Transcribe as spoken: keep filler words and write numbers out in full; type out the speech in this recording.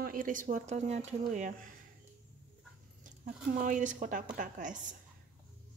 Mau iris wortelnya dulu ya. Aku mau iris kotak-kotak guys.